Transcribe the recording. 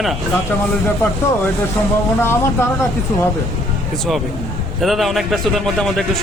না। কাঁচামালের ব্যাপার তো, এটা সম্ভাবনা আমার ধারণা কিছু হবে। কিছু হবে। দাদা, অনেক ব্যস্ততার মধ্যে আমাদের একটু।